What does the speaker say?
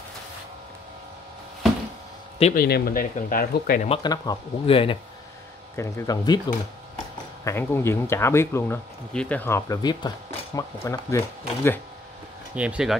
Tiếp đi anh em mình, đây là cần tay phút, cây này mất cái nắp hộp cũng ghê nè. Cây này cái cần VIP luôn nè, hãng cũng gì cũng chả biết luôn nữa, chỉ cái hộp là VIP thôi, mất một cái nắp ghê, cũng ghê. Nhưng em sẽ gửi.